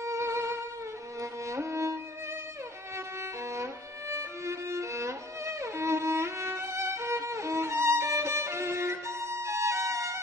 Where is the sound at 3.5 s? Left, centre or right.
Right.